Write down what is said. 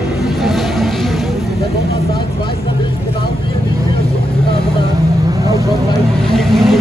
Der Thomas Seitz weiß natürlich genau, wie er die Überstunden machen. Auch schon bei.